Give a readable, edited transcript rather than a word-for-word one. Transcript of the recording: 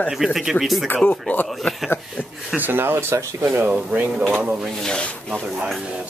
We think it meets the goal pretty well. Yeah. So now it's actually going to ring, the alarm will ring in another 9 minutes.